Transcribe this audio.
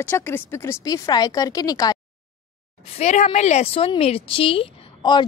अच्छा crispy crispy fry करके निकाल। फिर हमें लहसुन, मिर्ची और।